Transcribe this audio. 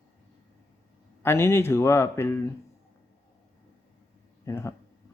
อันนี้นี่ถือว่าเป็น นี่นะครับ